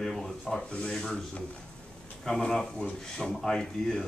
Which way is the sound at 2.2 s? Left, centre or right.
Centre.